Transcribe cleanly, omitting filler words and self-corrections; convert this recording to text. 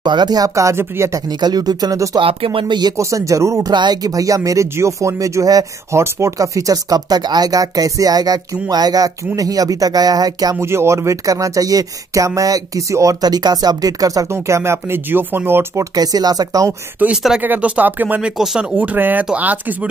स्वागत है आपका RJ Priya technical YouTube channel. दोस्तों आपके मन में ये क्वेश्चन जरूर उठ रहा है कि भैया मेरे जियो फोन में जो है हॉटस्पॉट का फीचर्स कब तक आएगा, कैसे आएगा, क्यों आएगा, क्यों नहीं अभी तक आया है, क्या मुझे और वेट करना चाहिए, क्या मैं किसी और तरीका से अपडेट कर सकता हूं, क्या मैं अपने जियो फोन में हॉटस्पॉट कैसे ला सकता हूं। तो इस तरह के अगर दोस्तों आपके मन में क्वेश्चन उठ रहे हैं तो आज की इस वीडियो